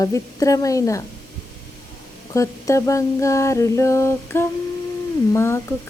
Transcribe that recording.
పవిత్రమైన కొత్త బంగారు లోకం మాకు.